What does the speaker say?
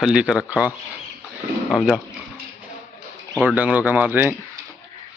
खाली कर रखा। अब जा और डंगरों के मार रहे।